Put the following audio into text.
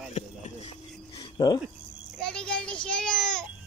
ها؟ قال لي شنو؟